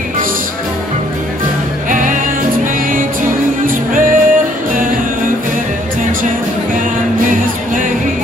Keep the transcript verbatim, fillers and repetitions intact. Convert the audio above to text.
Hands made to spread love, good intention got misplaced.